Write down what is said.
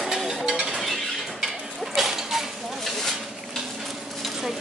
It's like.